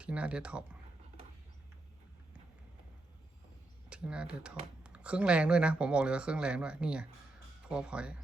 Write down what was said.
ที่หน้าเดสก์ท็อป ที่หน้าเดสก์ท็อป เครื่องแรงด้วยนะ ผมบอกเลยว่าเครื่องแรงด้วย นี่ไง PowerPoint.